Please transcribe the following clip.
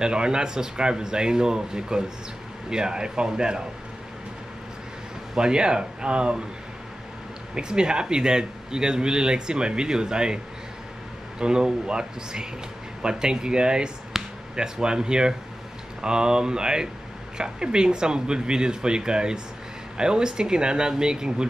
That are not subscribers, I know, because yeah, I found that out. But yeah, makes me happy that you guys really like see my videos. I don't know what to say, but thank you guys. That's why I'm here. I try to bring some good videos for you guys. I always thinking I'm not making good